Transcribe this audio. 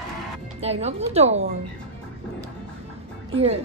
Now you can open the door. Here.